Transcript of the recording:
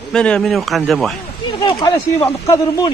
Min iwqɛen da Muḥ? Min ɣa yewqeɛ a Sidi Ɛebdelqader Muni?